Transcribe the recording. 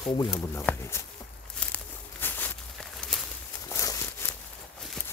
소문이 한번 나봐요.